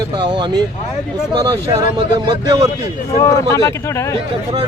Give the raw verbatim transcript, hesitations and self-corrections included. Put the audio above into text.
येत आहो आम्ही उस्मानाबाद शहरामध्ये मध्यवर्ती सेंटरमध्ये ही कचरा.